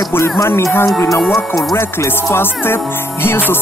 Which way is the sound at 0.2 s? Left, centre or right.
Left.